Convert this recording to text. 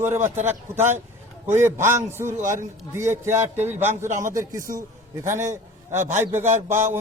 বাচ্চারা কোথায় কয়ে ভাঙচুর আর দিয়ে চেয়ার টেবিল ভাঙচুর, আমাদের কিছু এখানে ভাই বেগার বা।